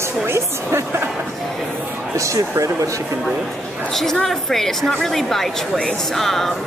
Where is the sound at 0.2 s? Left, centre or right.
Right.